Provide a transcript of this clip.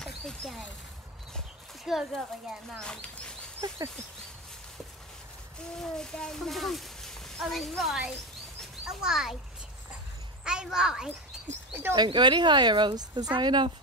It's okay. It's gonna go up again, Mum. I was right. I right. I right. Don't go any higher, Rose. That's high enough.